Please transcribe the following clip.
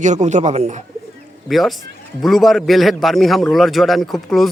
জোড়া কবুতর পাবেন না। ভিউয়ার্স, ব্লুবার বেলহেড বার্মিংহাম রোলার জোড়াটা আমি খুব ক্লোজ।